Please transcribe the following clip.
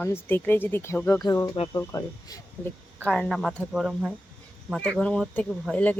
মানুষ দেখলেই যদি ঘেউ ঘেউ ঘেউ ঘেউ করে, তাহলে কার না মাথা গরম হয়? মাথা গরম হওয়ার থেকে ভয় লাগে।